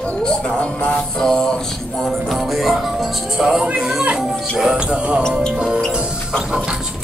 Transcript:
It's not my fault, she wanna know me. She told me you was just a homie.